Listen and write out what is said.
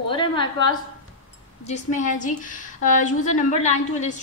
और है हमारे पास जिसमें है जी use a number line to.